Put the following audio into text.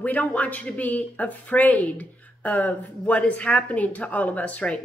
We don't want you to be afraid of what is happening to all of us right